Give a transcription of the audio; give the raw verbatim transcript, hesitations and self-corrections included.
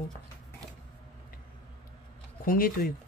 공예도 있고.